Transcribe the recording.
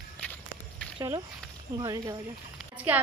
চলো ঘরে যাওয়া যাক। আজকে।